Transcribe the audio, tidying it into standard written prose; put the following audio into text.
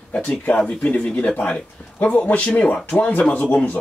Katika vipindi vingine pale. Kwa hivyo, mheshimiwa, tuanze mazungumzo.